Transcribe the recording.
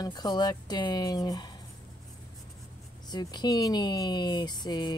Collecting zucchini seeds.